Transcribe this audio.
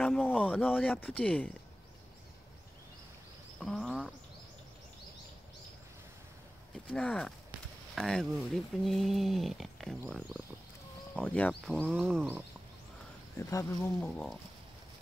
안 먹어? 너 어디 아프지? 어? 이쁜아. 아이고, 우리 이쁜이. 아이고, 아이고, 아이고. 어디 아파? 왜 밥을 못 먹어?